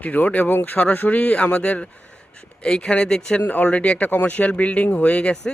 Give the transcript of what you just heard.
Road এবং সরাসরি আমাদের এইখানে দেখছেন অলরেডি একটা কমার্শিয়াল বিল্ডিং হয়ে গেছে।